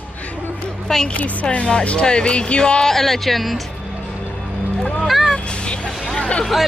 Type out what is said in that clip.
Thank you so much, Toby. You are a legend. I